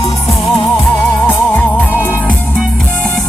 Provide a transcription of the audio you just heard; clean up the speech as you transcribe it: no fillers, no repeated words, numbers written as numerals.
โซ